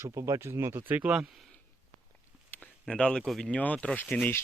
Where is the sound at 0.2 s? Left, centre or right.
Right.